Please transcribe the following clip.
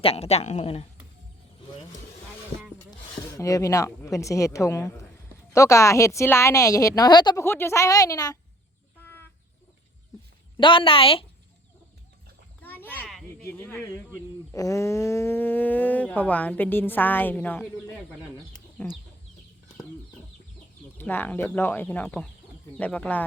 จังกระจังมือนะ เด้อพี่น้องเพิ่นสิเฮ็ดธง โตกะเฮ็ดสิหลายแน่อย่าเฮ็ดน้อยเฮ้ยโตไปขุดอยู่ไสเฮ้ยนี่นะ ดอนใด กินเรื่อยๆกิน เออเพราะว่ามันเป็นดินทรายพี่น้อง ไม่รุนแรงปานนั้นนะ ล้างเรียบร้อยพี่น้องผม ได้บักลาย